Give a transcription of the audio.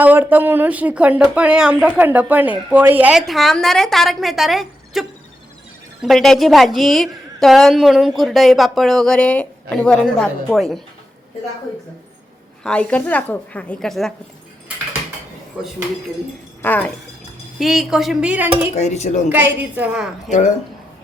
आवडतं म्हणून श्रीखंड पण आहे, आम्रखंड पण आहे, पोळी आहे. थांबणार आहे तारक मेहता रे, चुप. बटाट्याची भाजी, तळण म्हणून कुरडई, पापड वगैरे आणि वरण भात, पोळी. हा, इकडचं दाखव. हा, इकडचं दाखवते. कोशिंबीर केली. हा, ही कोशिंबीर आणि ही कैरीचं लोणचं. कैरीचं. हा. तळण.